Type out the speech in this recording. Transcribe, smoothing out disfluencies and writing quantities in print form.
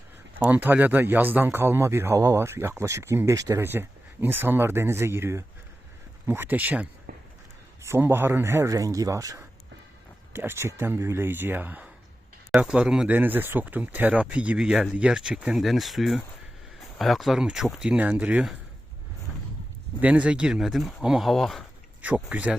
Antalya'da yazdan kalma bir hava var. Yaklaşık 25 derece. İnsanlar denize giriyor. Muhteşem. Sonbaharın her rengi var. Gerçekten büyüleyici ya. Ayaklarımı denize soktum. Terapi gibi geldi. Gerçekten deniz suyu ayaklarımı çok dinlendiriyor. Denize girmedim ama hava çok güzel.